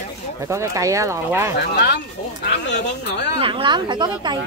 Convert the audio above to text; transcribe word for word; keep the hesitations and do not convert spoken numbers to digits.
Phải có cái cây á, lòn quá. Nặng lắm, tám người bưng nổi á. Nặng lắm, phải có cái cây.